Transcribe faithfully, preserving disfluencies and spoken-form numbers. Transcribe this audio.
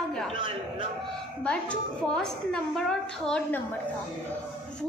गया, बट जो first number और थर्ड नंबर था।